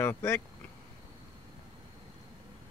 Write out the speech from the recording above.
Thick.